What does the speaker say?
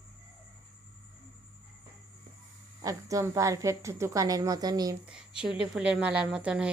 একদম পারফেক্ট দোকানের মতনই শিউলি ফুলের মালার মতন হয়ে।